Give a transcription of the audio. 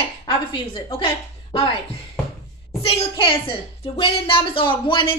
I refuse it. Okay? All right. Single Cancer. The winning numbers are 1 and